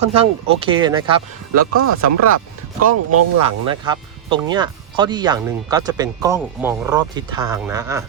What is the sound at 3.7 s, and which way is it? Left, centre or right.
Speech, centre.